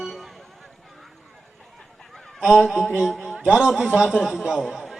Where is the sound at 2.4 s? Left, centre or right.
Centre.